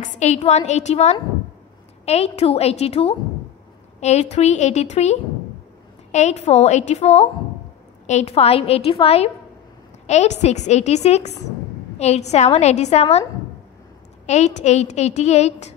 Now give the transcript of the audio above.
81 81, 82 82, 83 83, 84 84, 85 85, 86 86, 87 87, 88 88.